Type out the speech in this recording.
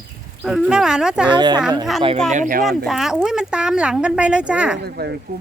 แม่หวานว่าจะเอา3,000จ้าเพื่อนๆจ้าอุ้ยมันตามหลังกันไปเลยจ้า ไปเป็นกลุ่ม